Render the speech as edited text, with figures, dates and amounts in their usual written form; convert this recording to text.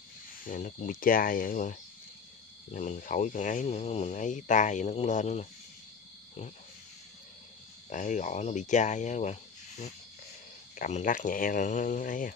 Này nó cũng bị chai vậy các bạn. Này mình khỏi cần ấy nữa, mình ấy tay vậy nó cũng lên nữa nè. Đó. Tại cái gọ nó bị chai á các bạn. Đó. Cầm mình lắc nhẹ là nó ấy à.